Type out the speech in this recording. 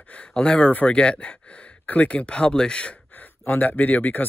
I'll never forget clicking publish on that video because